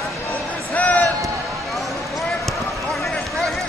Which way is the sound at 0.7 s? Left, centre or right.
Left.